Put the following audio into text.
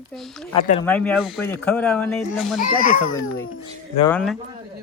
આ તારે મામી આવું કોઈને ખવડાવવા નહીં એટલે મને ક્યાંથી ખબર હોય? જવાને.